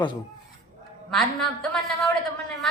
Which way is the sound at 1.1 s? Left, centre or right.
Centre.